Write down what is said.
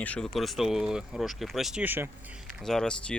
Раніше використовували рожки простіші. Зараз ті.